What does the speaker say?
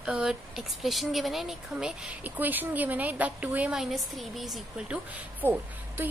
Expression given है, एक हमें इक्वेशन गिवन है that 2a minus 3b is equal to 4। तो।